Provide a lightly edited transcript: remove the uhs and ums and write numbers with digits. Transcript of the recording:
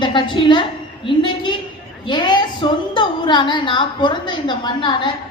இந்த கட்சியில இன்னைக்கு என் சொந்த ஊரான, நான் பிறந்த இந்த மண்ணான